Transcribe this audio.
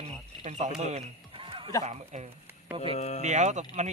เป็น20,000 30,000เออ เดี๋ยวมันมี